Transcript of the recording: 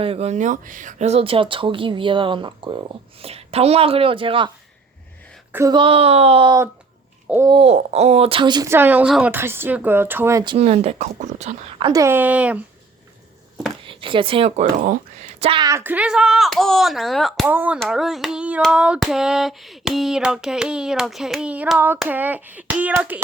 이거든요. 그래서 제가 저기 위에다가 놨고요. 당화 그리고 제가 그거 장식장 영상을 다시 찍을 거예요. 저번에 찍는데 거꾸로잖아. 안 돼. 이렇게 생겼고요. 자, 그래서 나는 이렇게 이렇게 이렇게 이렇게 이렇게.